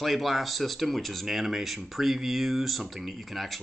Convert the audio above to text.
Playblast system, which is an animation preview, something that you can actually